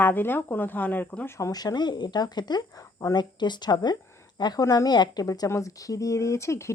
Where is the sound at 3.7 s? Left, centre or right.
Left.